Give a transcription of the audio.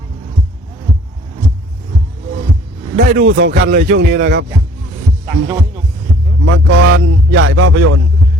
ได้ดูสองคันเลยช่วงนี้นะครับ มังกรใหญ่ภาพยนตร์